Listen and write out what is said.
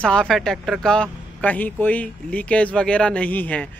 साफ है ट्रैक्टर का, कहीं कोई लीकेज वगैरह नहीं है।